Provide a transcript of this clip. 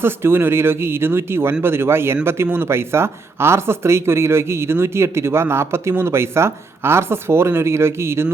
RSS 2-ന് ഒരു കിലോയ്ക്ക് 209 രൂപ 83 പൈസ. RSS 3-ക്ക് ഒരു കിലോയ്ക്ക് 208 രൂപ 43 പൈസ. RSS 4-ന് ഒരു കിലോയ്ക്ക്.